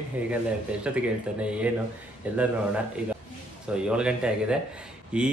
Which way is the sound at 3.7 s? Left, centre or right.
Centre.